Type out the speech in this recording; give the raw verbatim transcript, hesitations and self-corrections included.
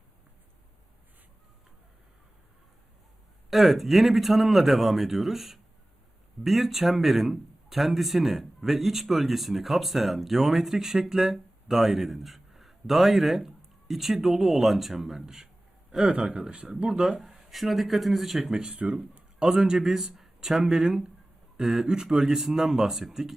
Evet, yeni bir tanımla devam ediyoruz. Bir çemberin kendisini ve iç bölgesini kapsayan geometrik şekle daire denir. Daire içi dolu olan çemberdir. Evet arkadaşlar, burada şuna dikkatinizi çekmek istiyorum. Az önce biz çemberin üç bölgesinden bahsettik.